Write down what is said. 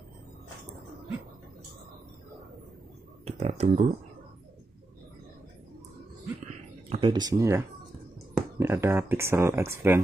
Kita tunggu. Oke, di sini ya. Ini ada Pixel X Friend.